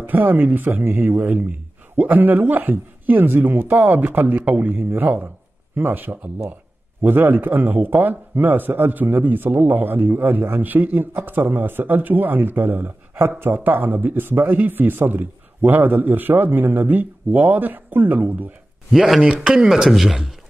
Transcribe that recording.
كامل فهمه وعلمه، وأن الوحي ينزل مطابقا لقوله مرارا ما شاء الله. وذلك أنه قال: ما سألت النبي صلى الله عليه وآله عن شيء أكثر ما سألته عن الكلالة حتى طعن بإصبعه في صدري. وهذا الإرشاد من النبي واضح كل الوضوح، يعني قمة الجهل.